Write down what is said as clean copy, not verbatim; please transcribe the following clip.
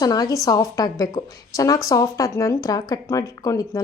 ಚೆನ್ನಾಗಿ ಸಾಫ್ಟ್ ಆಗಬೇಕು. ಚೆನ್ನಾಗಿ ಸಾಫ್ಟ್ ಆದ ನಂತರ ಕಟ್ ಮಾಡಿ ಇಟ್ಕೊಂಡಿದ್ನಲ್ಲ.